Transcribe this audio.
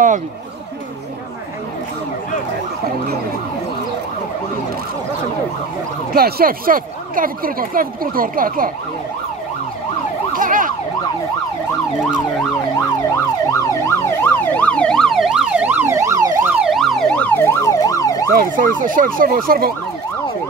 طلع شاف شاف، طلع في التروتوار، طلع في التروتوار، طلع طلع. صافي صافي، شاف شرفه شرفه.